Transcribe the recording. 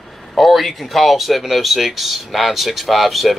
Or you can call 706-965-70.